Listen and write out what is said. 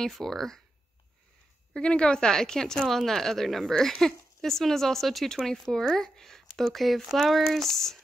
We're gonna go with that. I can't tell on that other number. This one is also 224. Bouquet of flowers.